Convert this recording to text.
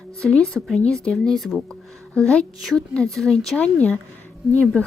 З лісу приніс дивний звук, ледь чутне дзеленчання, ніби.